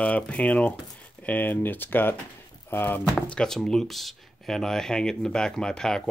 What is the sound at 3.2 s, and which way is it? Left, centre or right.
Speech, centre.